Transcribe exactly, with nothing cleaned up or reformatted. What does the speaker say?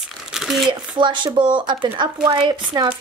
The flushable up and up wipes. Now if